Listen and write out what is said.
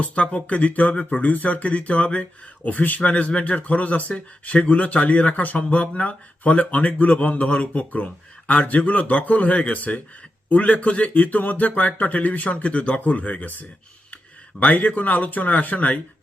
উপস্থাপককে দিতে হবে, প্রডিউসারকে দিতে হবে, অফিস ম্যানেজমেন্টের খরচ আছে, সেগুলো চালিয়ে রাখা সম্ভব না। ফলে অনেকগুলো বন্ধ হওয়ার উপক্রম। আর যেগুলো দখল হয়ে গেছে, উল্লেখ্য যে ইতোমধ্যে কয়েকটা টেলিভিশন কিন্তু দখল হয়ে গেছে, বাইরে কোনো আলোচনা আসে নাই।